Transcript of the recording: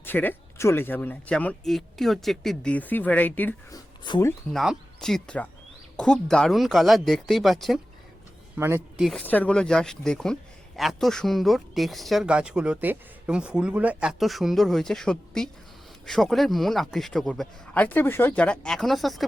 ছেড়ে চলে যাবে না। যেমন একটি হচ্ছে একটি দেশি ভ্যারাইটির ফুল, নাম চিত্রা। খুব দারুণ কালার দেখতেই পাচ্ছেন, মানে টেক্সচারগুলো জাস্ট দেখুন, এত সুন্দর টেক্সচার গাছগুলোতে এবং ফুলগুলো এত সুন্দর হয়েছে, সত্যি সকলের মন আকৃষ্ট করবে। আরেকটা বিষয়, যারা এখনও সাবস্ক্রাইব